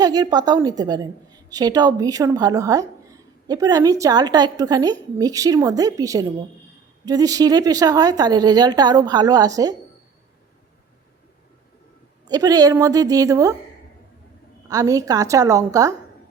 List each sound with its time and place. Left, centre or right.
0.0 s a woman's voice: centre
12.3 s a woman's voice: centre
14.7 s a woman's voice: centre